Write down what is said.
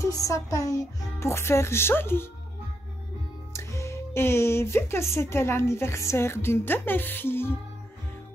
Sapin pour faire joli. Et vu que c'était l'anniversaire d'une de mes filles,